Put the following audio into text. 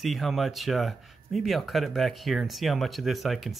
See how much, maybe I'll cut it back here and see how much of this I can